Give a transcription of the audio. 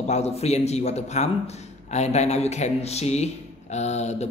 About the free energy water pump, and right now you can see the